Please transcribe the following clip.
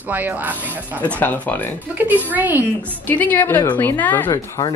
Why you're laughing? That's not funny. It's kind of funny. Look at these rings. Do you think you're able to clean that? Those are tarnished.